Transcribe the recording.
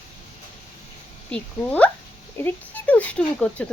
পিকু, এটা কি দুষ্টুমি করছো?